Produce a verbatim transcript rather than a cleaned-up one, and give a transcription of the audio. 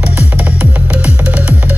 (no speech)